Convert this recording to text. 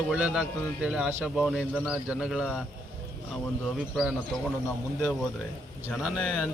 ಒಳ್ಳೇದಾಗ್ತದೆ ಅಂತೇಳಿ ಆಶಾಭಾವನೆಯಿಂದ ಜನಗಳ ಒಂದು ಅಭಿಪ್ರಾಯನ ತೊಗೊಂಡು ನಾವು ಮುಂದೆ ಹೋದರೆ ಜನನೇ.